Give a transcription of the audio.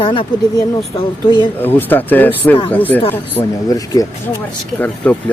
Вона по 90, а то є Густа, це густа, сливка, це густа. Поняв, вершки. Ну, вершки. Картопля.